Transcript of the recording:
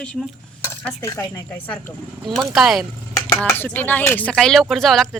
दिवशी मग असतंय काय नाही काय सारखं मग. मग काय, सुट्टी नाही, सकाळी लवकर जावं लागतं.